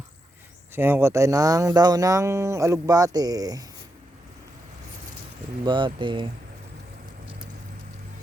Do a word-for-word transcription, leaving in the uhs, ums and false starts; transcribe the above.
So ngayon kuha tayo ng dahon ng alugbate. Alugbate.